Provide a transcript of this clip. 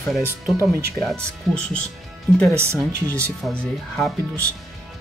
Oferece totalmente grátis cursos interessantes de se fazer, rápidos.